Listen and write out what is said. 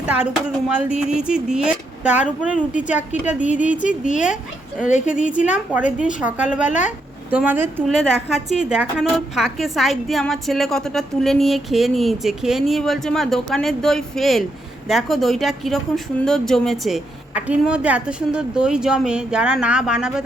তার উপরে রুমাল দিয়ে দিয়েছি, দিয়ে তার উপরে রুটি চাক্কিটা দিয়ে দিয়েছি, দিয়ে রেখে দিয়েছিলাম। পরের দিন সকালবেলায় তোমাদের তুলে দেখাচ্ছি। দেখানোর ফাঁকে সাইড দিয়ে আমার ছেলে কতটা তুলে নিয়ে খেয়ে নিয়েছে। খেয়ে নিয়ে বলছে, মা দোকানের দই ফেল, দেখো দইটা কীরকম সুন্দর জমেছে। বাটির মধ্যে এত সুন্দর দই জমে, যারা না বানাবে।